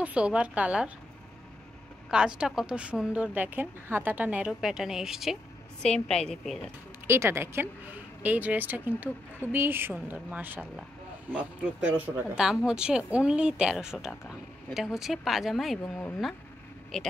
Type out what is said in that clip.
Sober colour, কাজটা কত সুন্দর দেখেন, হাতাটা ন্যারো প্যাটার্নে এসছে, সেম প্রাইজে পেয়ে যাচ্ছে। এটা দেখেন, এই ড্রেসটা কিন্তু খুবই সুন্দর মাশাআল্লাহ। মাত্র 1300 টাকা। দাম হচ্ছে অনলি 1300 টাকা। এটা হচ্ছে পাজামা এবং ওড়না। এটা।